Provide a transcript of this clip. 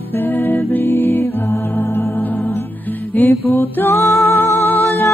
Faiblira. Et pourtant.